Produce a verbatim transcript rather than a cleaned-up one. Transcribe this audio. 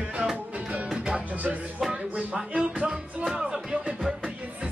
Watch just with my ill tongue flow. Your impervious.